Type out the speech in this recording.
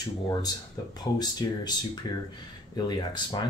Towards the posterior superior iliac spine.